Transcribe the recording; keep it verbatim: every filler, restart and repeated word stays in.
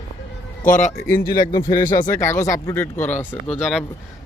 করা, ইঞ্জিন একদম ফ্রেশ আছে, কাগজ up to date করা আছে। তো যারা